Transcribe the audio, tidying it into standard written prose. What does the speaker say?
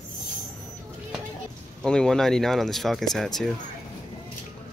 Only $1.99 on this Falcons hat too.